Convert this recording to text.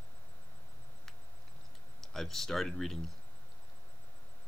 I've started reading.